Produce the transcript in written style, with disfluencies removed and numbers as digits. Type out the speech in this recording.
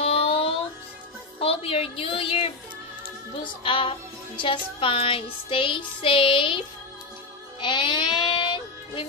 Hope your new year boosts up just fine. Stay safe and we